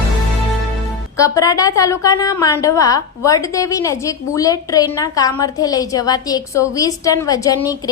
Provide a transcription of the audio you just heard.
કપરાડા તાલુકાના માંડવા વડદેવી નજીક બુલેટ ટ્રેનના કામ અર્થે લઈ જવાતી 120 ટન વજનની.